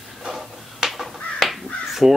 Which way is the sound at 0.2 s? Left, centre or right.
Centre.